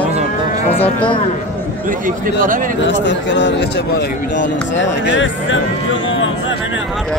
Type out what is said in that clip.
Bozorda. Ikkita Dastavkalargacha bor ekan, uydan olinsa agar.